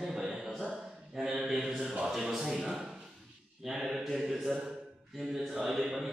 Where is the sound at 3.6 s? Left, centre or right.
Centre.